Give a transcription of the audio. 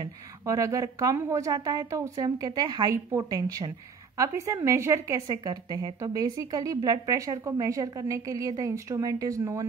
और अगर कम हो जाता है तो उसे हम कहते हैं हाइपोटेंशन। अब इसे मेजर कैसे करते हैं? तो basically blood pressure को मेजर करने के लिए the instrument is known